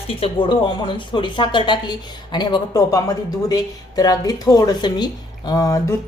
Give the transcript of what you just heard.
जास्तीचं गोड व्हावं म्हणून थोडी साखर टाकली. आणि हे बघा, टोपामध्ये दूध आहे, तर अगदी थोडंसं मी दूध.